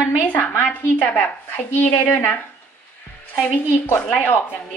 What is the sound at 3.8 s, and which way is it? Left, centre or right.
Speech, left.